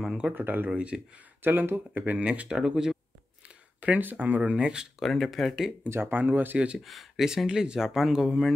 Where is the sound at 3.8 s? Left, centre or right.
Right.